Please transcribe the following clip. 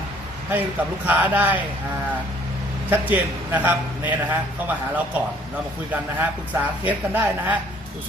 ให้กับลูกค้าได้ ชัดเจนนะครับเนี่ยนะฮะเข้ามาหาเราก่อนเรามาคุยกันนะฮะปรึกษาเคสกันได้นะฮะปรึกษา